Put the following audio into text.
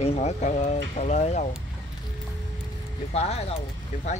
Điện hỏi cờ lê ở đâu? Chìa khóa ở đâu? Chìa khóa.